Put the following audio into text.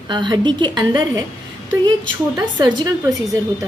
हड्डी के अंदर है तो ये एक छोटा सर्जिकल प्रोसीजर होता।